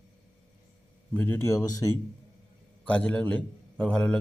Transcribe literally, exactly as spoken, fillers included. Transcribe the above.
ভিডিওটি অবশ্যই কাজে লাগলে বা ভালো লাগলে।